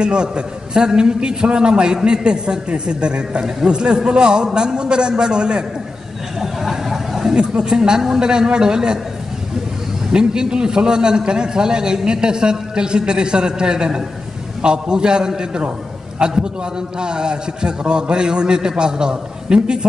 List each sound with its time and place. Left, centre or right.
0.0 s a man's voice: right
6.4 s a sound: centre
7.3 s a man's voice: right
10.1 s a man's voice: centre